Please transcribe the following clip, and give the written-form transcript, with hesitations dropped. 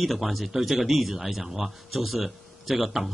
的关系。对这个例子来讲的话，就是这个等。